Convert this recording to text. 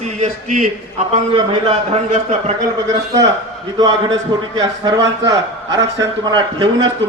ST, अपंग, महिला, धरणग्रस्त, प्रकल्पग्रस्त, विधवा, घटस्फोटित या सर्वांचं आरक्षण तुम्हाला ठेवूनच.